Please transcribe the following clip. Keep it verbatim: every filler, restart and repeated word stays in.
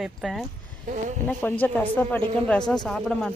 வைப்பேன். ஏன்னா கொஞ்சம் கசப்படிக்கும், ரசம் சாப்பிட மாட்டாங்க.